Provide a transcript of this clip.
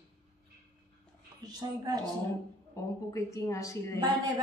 Pues soi baxa. O un poquitín así de... Vale.